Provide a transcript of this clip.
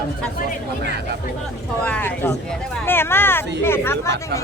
เพราะว่า แม่มาแม่ขับมาจังไหน